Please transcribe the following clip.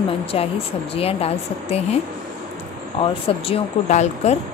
मनचाही सब्जियां डाल सकते हैं और सब्जियों को डालकर।